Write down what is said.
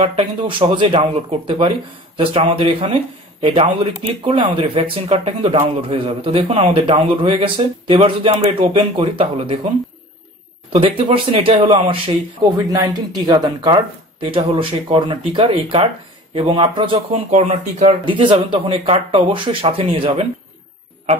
কার্ডটা কিন্তু খুব সহজেই ডাউনলোড করতে পারি। জাস্ট আমাদের এখানে এই ডাউনলোডে ক্লিক করলে আমাদের ভ্যাকসিন কার্ডটা কিন্তু ডাউনলোড হয়ে যাবে। তো দেখুন আমাদের ডাউনলোড হয়ে গেছে। তো এবার যদি আমরা এটা ওপেন করি তাহলে দেখুন, তো দেখতে পাচ্ছেন এটাই হলো আমার সেই কোভিড-19 টিকাদান কার্ড। তো এটা হলো সেই করোনা টিকার এই কার্ড, এবং আপনারা যখন করোনা টিকা দিতে যাবেন তখন এই কার্ডটা অবশ্যই সাথে নিয়ে যাবেন।